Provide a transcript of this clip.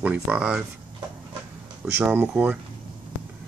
25. LeSean McCoy.